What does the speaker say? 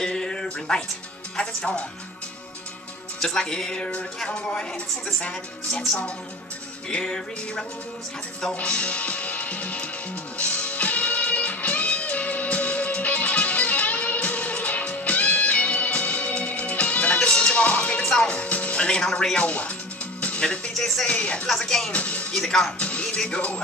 Every night has its dawn. Just like every cowboy sings a sad, sad song. Every rose has its thorn. Then I listen to our favorite song playing on the radio. Hear the DJ say, lots of gain, easy come, easy go.